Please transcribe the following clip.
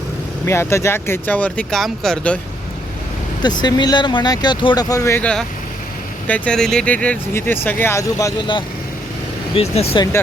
मी आता ज्या ह्याच्यावरती काम करतो आहे, तर सिमिलर म्हणा किंवा थोडंफार वेगळा, त्याच्या रिलेटेड इथे सगळे आजूबाजूला बिझनेस सेंटर.